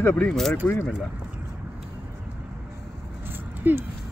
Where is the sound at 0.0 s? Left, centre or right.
Left.